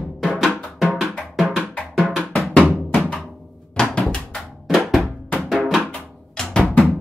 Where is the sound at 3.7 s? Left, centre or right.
Centre.